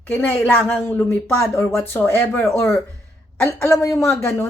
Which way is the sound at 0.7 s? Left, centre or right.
Left.